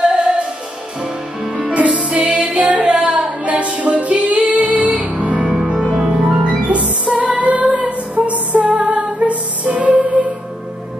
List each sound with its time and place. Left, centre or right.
0.1 s music: right
1.7 s music: right
7.2 s female singing: right
8.7 s music: right